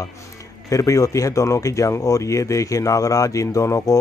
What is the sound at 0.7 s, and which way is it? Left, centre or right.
Speech, left.